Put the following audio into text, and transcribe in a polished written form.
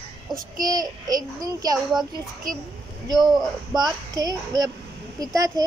उसके एक दिन क्या हुआ कि उसके जो बाप थे, मतलब पिता थे।